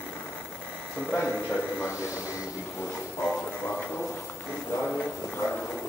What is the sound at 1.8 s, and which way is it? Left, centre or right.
Speech, left.